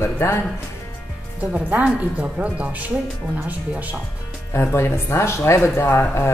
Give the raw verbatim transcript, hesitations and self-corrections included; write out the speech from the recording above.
Dobar dan. Dobar dan i dobro došli u naš BioShop. Bolje vas našla. Evo da.